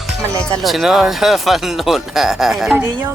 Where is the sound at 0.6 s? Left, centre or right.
Centre.